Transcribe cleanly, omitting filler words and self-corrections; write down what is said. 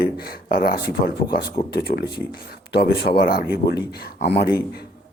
রাশিফল প্রকাশ করতে চলেছি। তবে সবার আগে বলি, আমার এই